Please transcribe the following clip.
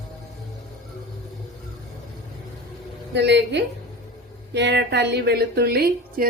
ഇതിലേക്ക് 7-8 അല്ലി വെളുത്തുള്ളി,